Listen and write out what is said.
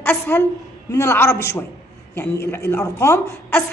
أسهل من العربي شوية، يعني الأرقام أسهل.